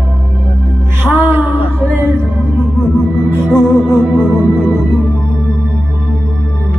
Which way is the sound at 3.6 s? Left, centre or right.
Centre.